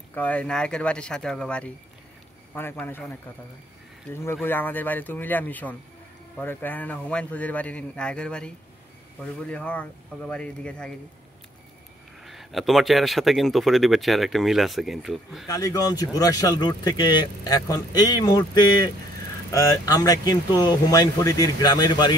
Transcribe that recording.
কয় নায়কের বাড়ির সাথে ওকে বাড়ি। অনেক মানুষ অনেক কথা কয়। যে সময় কই আমাদের বাড়ি তুমিলিয়া মিশন, পরে কয় হ্যাঁ না হুমায়ুন ফরিদের বাড়ি নায়কের বাড়ি, পরে বলি হ্যাঁ ওকে বাড়ির দিকে থাকি। তোমার চেহারার সাথে কিন্তু ফরিদিবের চেহারা একটা মিল আছে কিন্তু। কালীগঞ্জ ঘোড়াশাল রোড থেকে এখন এই মুহূর্তে আমরা কিন্তু হুমায়ুন ফরিদির গ্রামের বাড়ি।